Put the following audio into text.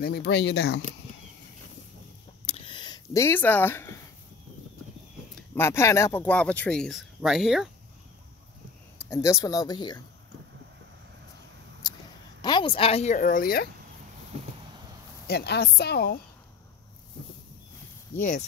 Let me bring you down. These are my pineapple guava trees right here, and this one over here. I was out here earlier and I saw, yes,